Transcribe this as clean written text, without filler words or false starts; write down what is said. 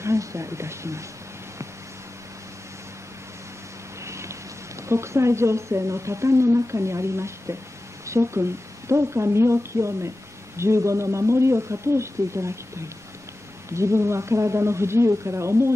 感謝いたします。国際情勢の多端の中にありまして、諸君どうか身を清め、15の守りを加藤していただきたい。自分は体の不自由から思う。